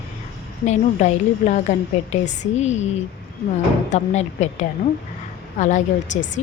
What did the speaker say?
నేను daily vlog అని పెట్టేసి తమ్నైల్ పెట్టాను. అలాగే వచ్చేసి.